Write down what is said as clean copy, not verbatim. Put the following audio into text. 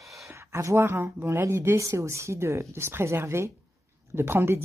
À voir, hein. Bon, là, l'idée, c'est aussi de se préserver, de prendre des